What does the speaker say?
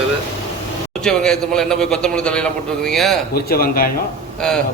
பொரிச்ச வெங்காயத்து மேலே என்ன போய் கொத்தமல்லி தலையெல்லாம் போட்டுருக்கீங்க? பொரிச்ச வெங்காயம்.